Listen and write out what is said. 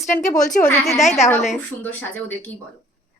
অ্যাসিস্ট্যান্টকে বলছি, ও যদি দেয় তাহলে। খুব সুন্দর সাজে, ওদেরকেই বলো।